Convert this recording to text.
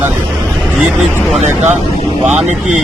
జీర్ణించుకోలేక వానికి.